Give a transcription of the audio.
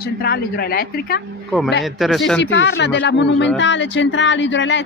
Centrale idroelettrica? Come? Beh, se si parla della scusa, monumentale centrale idroelettrica.